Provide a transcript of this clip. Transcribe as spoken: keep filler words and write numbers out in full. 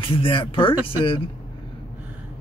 That person.